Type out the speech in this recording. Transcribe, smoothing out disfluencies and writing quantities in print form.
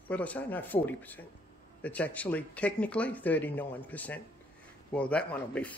What did I say? No, 40%. It's actually technically 39%. Well, that one will be